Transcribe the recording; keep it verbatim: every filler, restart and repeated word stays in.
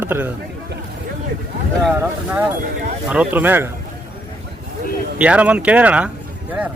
ಇದು ಅರವತ್ತರ ಮ್ಯಾಗ. ಯಾರ ಬಂದು ಕೇಳ್ಯಾರಣ?